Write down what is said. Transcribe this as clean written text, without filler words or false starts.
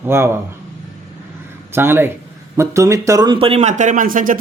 वा वा वा, चांगलं आहे. मग तुम्ही तरुणपणी म्हाताऱ्या माणसांच्या.